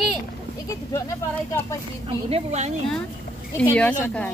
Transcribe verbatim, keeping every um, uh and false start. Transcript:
Iki dudukne para iki apa iki? Ambune wangi. Iya, sekali.